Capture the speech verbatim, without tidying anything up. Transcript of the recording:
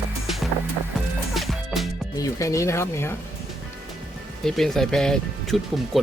มีอยู่แค่นี้นะครับนี่ฮะ นี่เป็นสายแพรชุดปุ่มกด